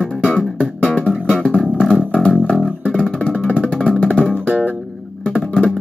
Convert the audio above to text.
(no speech)